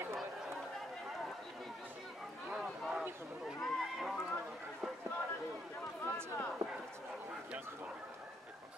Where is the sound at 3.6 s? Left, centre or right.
Centre.